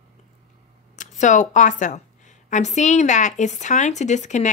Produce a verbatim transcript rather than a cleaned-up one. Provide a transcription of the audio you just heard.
So also, I'm seeing that it's time to disconnect.